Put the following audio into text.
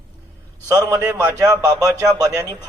Sir म्हणे, माझ्या बाबाच्या बन्यानी.